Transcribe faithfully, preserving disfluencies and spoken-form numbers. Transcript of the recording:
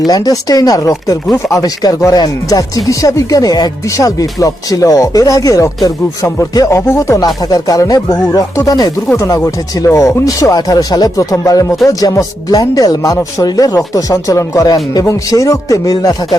Landsteiner রক্তের group আবিষ্কার করেন, যা চিকিৎসা বিজ্ঞানে এক বিশাল বিপ্লব ছিল। এর আগে রক্তের গ্রুপ সম্পর্কে অবগত না থাকার কারণে বহু রক্তদানে দুর্ঘটনা ঘটেছিল। উনিশশো আঠারো সালে প্রথমবারের মতো জেমস ব্ল্যান্ডেল মানব শরীরে রক্ত সঞ্চালন করেন এবং সেই রক্তে মিল না থাকার।